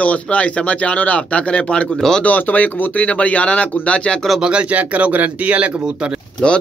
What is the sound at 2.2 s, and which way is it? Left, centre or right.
Speech, left.